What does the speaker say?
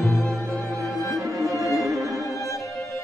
(no speech)